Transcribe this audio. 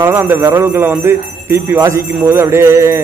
தான் அந்த விரல்களை வந்து பிபி வாசிக்கும் போது அப்படியே.